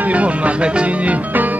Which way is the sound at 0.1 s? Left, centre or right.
Right.